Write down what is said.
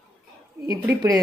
இப்படி.